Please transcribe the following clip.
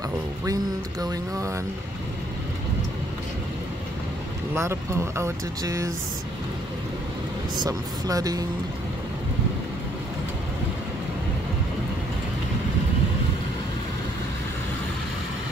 Our wind going on. A lot of power outages, some flooding.